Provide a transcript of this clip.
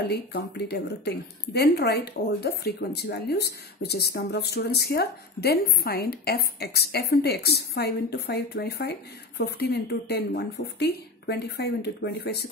Complete everything. Then write all the frequency values, which is number of students here. Then find fx, f into x, 5 into 5 25, 15 into 10 150, 25 into 25.